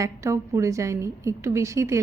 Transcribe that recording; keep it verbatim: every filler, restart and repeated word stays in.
একটাও পুড়ে যায়নি। একটু বেশি তেল।